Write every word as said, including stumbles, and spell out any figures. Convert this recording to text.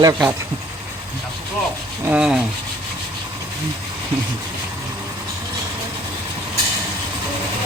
แล้วขัด ขัดทุกรอบ อ่า